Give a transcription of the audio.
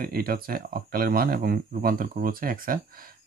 এটা হচ্ছে অক্টালের মান এবং রূপান্তর করবো হচ্ছে হেক্সা।